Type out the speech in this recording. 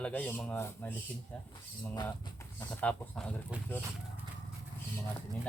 Talaga yung mga may lisensya, yung mga nakatapos ng agriculture, yung mga seminar.